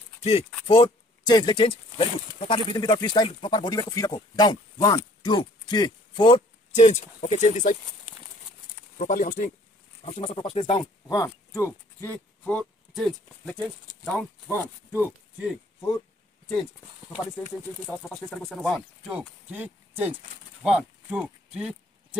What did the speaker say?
3, 4, change, leg change. Very good. Properly breathe in without freestyle. Proper body weight को free रखो। Down. 1, 2, 3, 4, change. Okay, change this side. Properly hamstring. Hamstring muscle proper stretch down. 1, 2, 3, 4, change. Leg change. Down. 1, 2, 3, 4, change. Properly change, change, change, change. Proper stretch करने की कोशिश करना। 1, 2, 3, change. 1, 2, 3, change.